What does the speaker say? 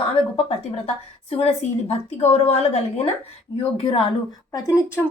ఆమె గొప్ప పతివ్రత, సుగుణశీలి, భక్తి గౌరవాలు కలిగిన యోగ్యురాలు. ప్రతినిత్యం.